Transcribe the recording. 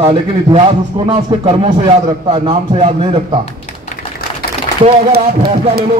लेकिन इतिहास उसको ना उसके कर्मों से याद रखता है, नाम से याद नहीं रखता। तो अगर आप फैसला ले लो।